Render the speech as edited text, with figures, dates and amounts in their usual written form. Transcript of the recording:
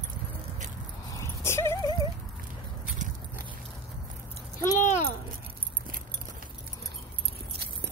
Come on.